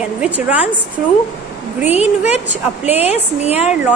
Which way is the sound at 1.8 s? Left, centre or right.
Left.